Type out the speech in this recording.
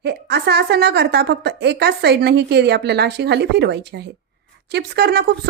हे असं असं न करता फक्त एकाच साईडनं ही केरी आपल्याला अशी खाली फिरवायची आहे. चिप्स करणं खूप.